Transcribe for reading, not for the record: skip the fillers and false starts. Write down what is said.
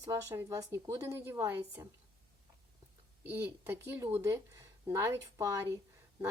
Ваша від вас нікуди не дівається. І такі люди навіть в парі,